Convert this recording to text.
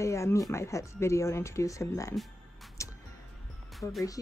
A Meet My Pets video and introduce him then. Over